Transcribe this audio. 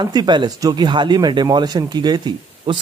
शांति palace जो कि हाल ही में डेमोलिशन की गई थी, उस।